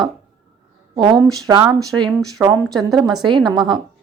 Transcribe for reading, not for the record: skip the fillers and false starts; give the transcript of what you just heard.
ॐ श्रां श्रीं श्रौं चन्द्रमसे नमः।